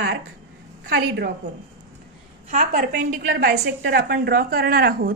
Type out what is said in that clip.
Arc खाली draw करू. हा परपेंडिक्युलर बायसेक्टर आपण ड्रॉ करणार आहोत.